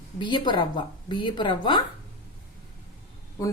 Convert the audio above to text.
బియ్యపు రవ్వ.